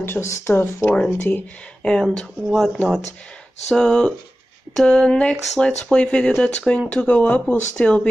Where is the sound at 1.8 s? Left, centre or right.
Centre.